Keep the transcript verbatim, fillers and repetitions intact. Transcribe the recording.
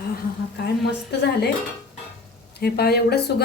हा हा हा काय मस्त झालंय हे पहा, एवढं सुगंध.